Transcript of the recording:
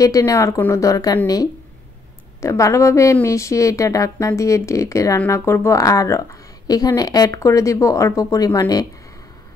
কেটে নেওয়ার কোনো দরকার নেই। তো ভালোভাবে মিশিয়ে এটা ঢাকনা দিয়ে ডেকে রান্না করব। আর এখানে অ্যাড করে দিব অল্প পরিমাণে।